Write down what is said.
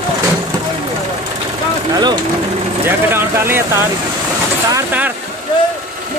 Hello, Jack down कर लिया, तार तार तार।